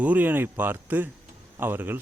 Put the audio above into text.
சூரியனை பார்த்து அவர்கள்.